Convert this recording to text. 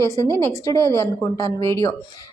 చేసింది. Next day అది అనుకుంటాను వీడియో.